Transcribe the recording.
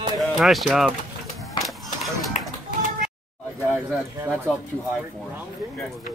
Nice job. All right, guys, that's up too high for him. Okay.